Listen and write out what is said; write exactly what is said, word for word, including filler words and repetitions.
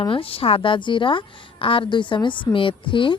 সাদা জিরা আর দুই চামচ মেথি।